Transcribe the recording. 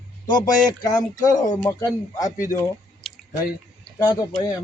તો ભાઈ એક કામ કરો, મકાન આપી દો ભાઈ, કાં તો ભાઈ.